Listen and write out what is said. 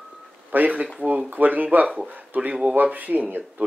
Поехали к Валленбаху, то ли его вообще нет, то